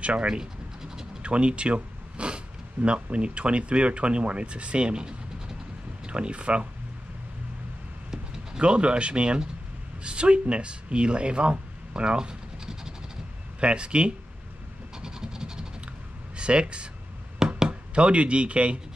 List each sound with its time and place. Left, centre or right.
0.0 s speech: right
0.3 s scratch: centre
1.2 s speech: right
8.1 s speech: centre
11.9 s scratch: right
13.6 s speech: right
15.0 s vehicle: centre
16.3 s speech: right